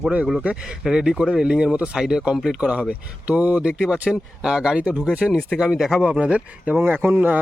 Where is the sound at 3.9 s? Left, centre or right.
Centre.